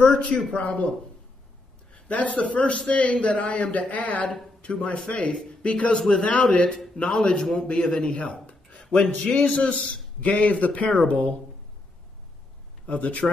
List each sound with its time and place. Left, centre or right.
0.3 s a man's voice: centre
1.9 s a man's voice: left
5.3 s a man's voice: left
6.3 s a man's voice: left
12.8 s speech: left